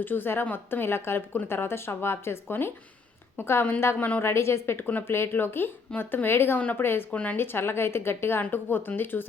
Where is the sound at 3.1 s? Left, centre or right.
Left.